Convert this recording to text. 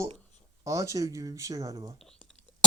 Ağaç ev gibi bir şey galiba.